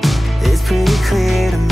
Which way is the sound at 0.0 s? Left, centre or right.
Centre.